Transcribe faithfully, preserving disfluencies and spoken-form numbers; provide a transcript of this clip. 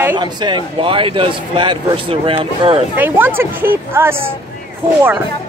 I'm, I'm saying, why does flat versus a round Earth? They want to keep us poor.